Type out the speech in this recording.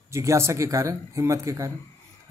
जिज्ञासा के कारण, हिम्मत के कारण।